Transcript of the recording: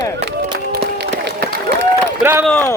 Brawo!